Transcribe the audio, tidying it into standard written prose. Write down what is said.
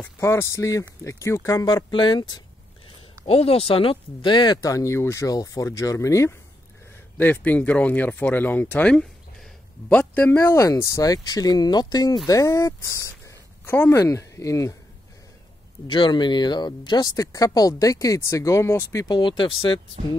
Parsley, a cucumber plant. All those are not that unusual for Germany. They've been grown here for a long time. But the melons are actually nothing that common in Germany. Just a couple decades ago, most people would have said,